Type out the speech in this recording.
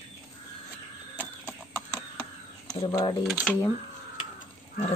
ഒരുപാട് ഈച്ചയും.